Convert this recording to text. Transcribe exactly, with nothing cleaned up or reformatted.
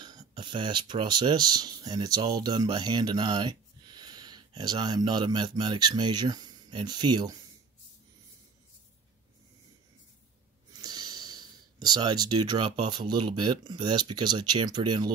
A fast process, and it's all done by hand and eye, as I am not a mathematics major, and feel. The sides do drop off a little bit, but that's because I chamfered in a little.